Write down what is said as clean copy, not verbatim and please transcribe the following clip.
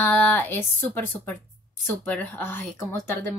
Es súper, súper, súper, ay, como estar de